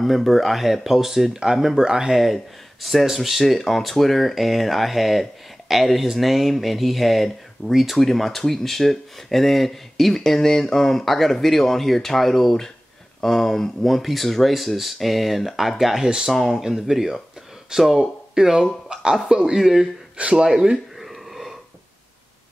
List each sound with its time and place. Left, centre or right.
0.0 s speech: centre
2.1 s speech: centre
18.9 s a sound: centre
19.2 s speech: centre
20.2 s speech: right
20.4 s a sound: centre